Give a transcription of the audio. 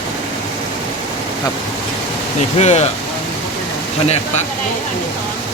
ครับ นี่คือแผนกปัก